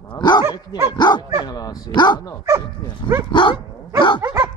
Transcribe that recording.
Áno, pekne, pekne hlási, áno, pekne.